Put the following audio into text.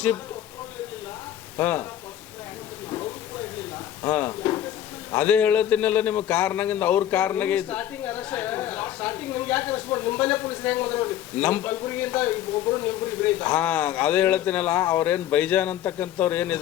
Shift. ಹಾಂ, ಅದೇ ಹೇಳತ್ತೀನಲ್ಲ ನಿಮ್ಮ ಕಾರ್ನಾಗಿಂದ ಅವ್ರ ಕಾರ್ನಾಗೆ ಇದ್ದು. Starting arrest, starting ನಿಮ್ಗೆ ಯಾಕೆ ಅರೆಸ್ಟ್ ಮಾಡಿ? ನಿಮ್ಮಲ್ಲೇ ಪೊಲೀಸರು ಹೆಂಗ್ ಬಂದ್ರು ಅಲ್ಲಿ? ಕಲಬುರಗಿಯಿಂದ ಒಬ್ಬರು, ನಿಬ್ರು, ಇಬ್ಬರೇ ಇದ್ದ. ಹಾಂ, ಅದೇ ಹೇಳ್ತೀನಲ್ಲ, ಅವ್ರೇನು ಬೈಜಾನ್ ಅಂತಕ್ಕಂಥವ್ರು ಏನು.